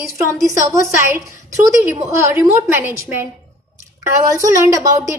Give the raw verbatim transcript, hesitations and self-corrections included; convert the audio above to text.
From the server side through the remo- uh, remote management. I have also learned about the